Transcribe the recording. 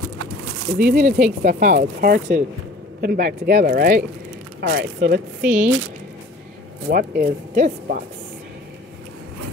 It's easy to take stuff out. It's hard to put them back together, right? All right, so let's see. What is this box?